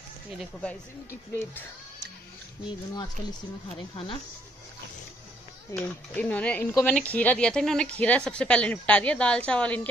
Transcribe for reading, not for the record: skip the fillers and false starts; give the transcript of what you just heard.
ये देखो गाइस इनकी प्लेट, ये दोनों आजकल इसी में खा रहे हैं खाना। ये इनको मैंने खीरा दिया था, इन्होंने खीरा सबसे पहले निपटा दिया, दाल चावल इनके।